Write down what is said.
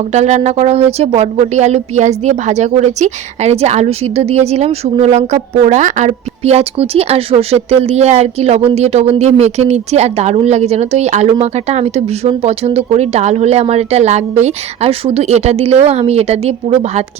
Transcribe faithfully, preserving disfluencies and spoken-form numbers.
ডাল রান্না করা হয়েছে, বটবটি আলু পেঁয়াজ দিয়ে ভাজা করেছি, আর এই যে আলু সিদ্ধ দিয়েছিলাম, শুকনো লঙ্কা পোড়া আর পেঁয়াজ কুচি আর সর্ষের তেল দিয়ে আর কি লবণ দিয়ে টবণ দিয়ে মেখে নিচ্ছি। আর দারুণ লাগে জানো তো এই আলু মাখাটা, আমি তো ভীষণ পছন্দ করি। ডাল হলে আমার এটা লাগবেই, আর শুধু এটা দিলেও আমি এটা দিয়ে পুরো ভাত।